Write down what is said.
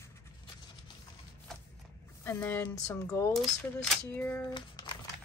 And then some goals for this year.